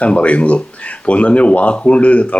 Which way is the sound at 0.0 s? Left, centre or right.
Left.